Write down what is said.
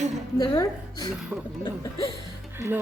Never? No.